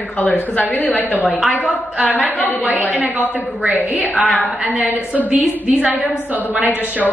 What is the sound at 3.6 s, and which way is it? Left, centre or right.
Speech, right.